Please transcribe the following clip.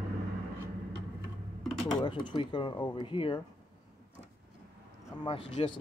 Put a little extra tweak on it over here. I might suggest a